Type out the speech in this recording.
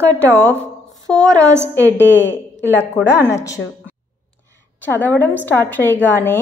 Cut off 4 hours a day ఇలా కూడా అనొచ్చు. చదవడం స్టార్ట్ చేయగానే.